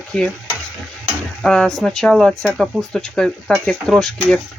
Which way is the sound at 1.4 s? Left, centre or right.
Centre.